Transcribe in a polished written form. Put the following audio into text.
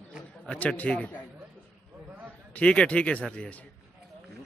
अच्छा ठीक है, ठीक है, ठीक है सर जी। अच्छा।